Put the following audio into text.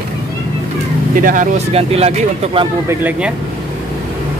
Tidak harus ganti lagi untuk lampu backlightnya.